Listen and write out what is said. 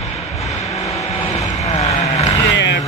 Yeah.